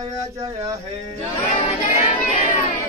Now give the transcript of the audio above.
जय हे।